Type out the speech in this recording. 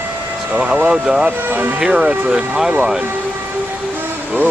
So hello, Dot. I'm here at the High Line.